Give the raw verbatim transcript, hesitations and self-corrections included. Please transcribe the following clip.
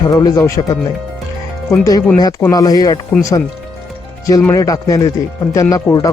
ठरवले जाऊ शकत नाही. कोणत्याही गुन्ह्यात कोणालाही अटकून सन जेलमध्ये टाकण्यात येते, पण त्यांना कोर्टा.